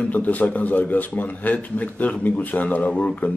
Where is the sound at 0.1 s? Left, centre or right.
Left.